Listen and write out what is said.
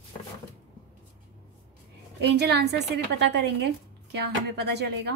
Angel answer से भी पता करेंगे, क्या हमें पता चलेगा।